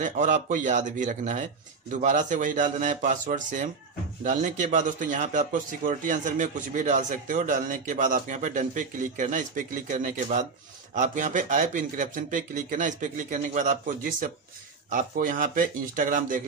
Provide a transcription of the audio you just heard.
और आपको याद भी रखना है। दोबारा से वही डाल देना है पासवर्ड सेम। डालने के बाद दोस्तों यहाँ पे आपको सिक्योरिटी आंसर में कुछ भी डाल सकते हो। डालने के बाद आपको यहाँ पे डन पे क्लिक करना है। इस पे क्लिक करने के बाद आपको यहाँ पे ऐप इंक्रिप्शन पे क्लिक करना है। इस पे क्लिक करने के बाद आपको यहाँ पे इंस्टाग्राम देख।